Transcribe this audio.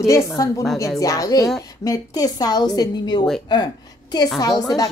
Desann pou nou gen dyare. Men te sa yo se nimewo 1. Te sa yo se bagay.